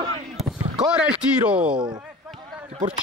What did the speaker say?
Ancora il tiro!